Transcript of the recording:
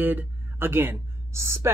Again,